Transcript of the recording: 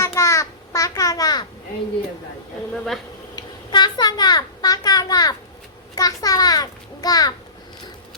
গাব, পাকা গাব। বাবা। কাঁচা গাব, পাকা গাব, কাঁচা গাব।